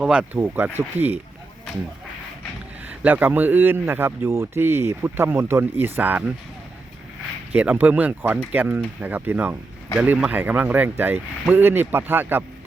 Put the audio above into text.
ราะว่าถูกกว่าทุกที่ แล้วกับมืออื่นนะครับ อยู่ที่พุทธมณฑลอีสาน เขตอำเภอเมืองขอนแก่นนะครับ พี่น้องอย่าลืมมาให้กำลังแรงใจ มืออื่นนี่ปะทะกับ